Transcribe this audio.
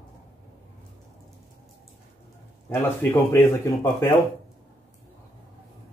Elas ficam presas aqui no papel.